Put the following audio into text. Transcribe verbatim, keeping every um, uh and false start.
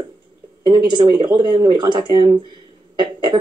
And there'd be just no way to get a hold of him, no way to contact him.